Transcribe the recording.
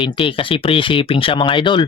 Kasi free shipping siya mga idol.